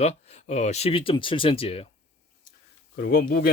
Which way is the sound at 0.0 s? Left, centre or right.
Left.